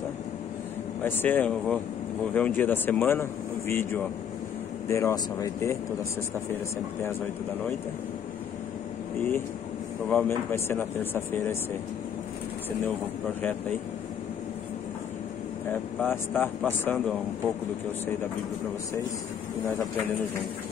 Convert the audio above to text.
Vai ser, eu vou ver um dia da semana, o vídeo, ó, de roça vai ter, toda sexta-feira sempre tem às 8 da noite. E provavelmente vai ser na terça-feira esse novo projeto aí. É para estar passando um pouco do que eu sei da Bíblia para vocês e nós aprendendo junto.